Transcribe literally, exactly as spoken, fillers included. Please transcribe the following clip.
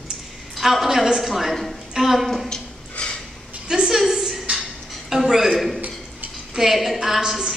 Uh, now this client. Um, this is a room that an artist